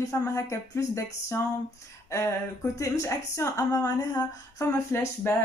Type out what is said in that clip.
فما هكا plus d'action côté، مش اكسيون اما معناها فما فلاش باك.